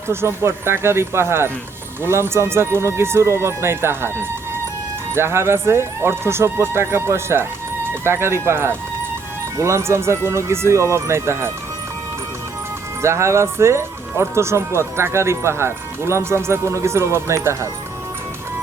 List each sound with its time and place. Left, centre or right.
0.1 s speech: right
13.0 s speech: right